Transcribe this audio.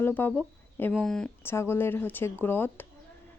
পাবো এবং ছাগলের হচ্ছে গ্রোথ।